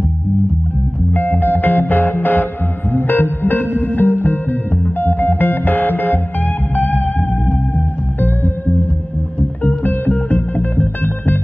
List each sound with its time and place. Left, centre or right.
1.1 s music: left